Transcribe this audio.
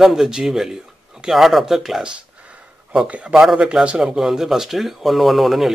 இந்த G value. Okay, order of the class. Okay, அப்போ order of the class நமக்கு வந்து ஃபஸ்ட்டு 1 1 1ன்னு.